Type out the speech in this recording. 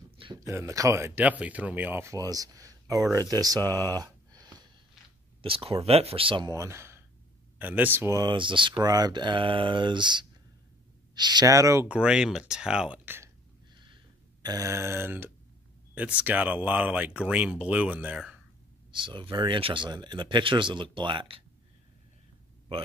And then the color that definitely threw me off was I ordered this Corvette for someone, and this was described as shadow gray metallic, and it's got a lot of like green blue in there. So very interesting. In the pictures, it looked black. But